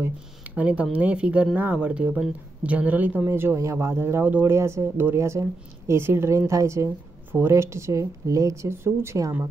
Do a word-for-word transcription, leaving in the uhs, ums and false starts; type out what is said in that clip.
અને તમને ફિગર ના આવડતી હોય, પણ જનરલી તમે જો અહીંયા વાદળાઓ દોર્યા છે દોર્યા છે, એસિડ રેન થાય છે, ફોરેસ્ટ છે, લેક છે, શું છે આમાં?